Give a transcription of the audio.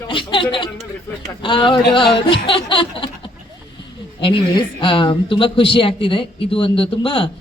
ಹೌದು. ಎನಿವೇಸ್, ತುಂಬ ಖುಷಿ ಆಗ್ತಿದೆ. ಇದು ಒಂದು ತುಂಬ.